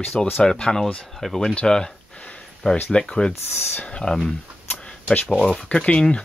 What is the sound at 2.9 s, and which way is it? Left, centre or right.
Speech, centre.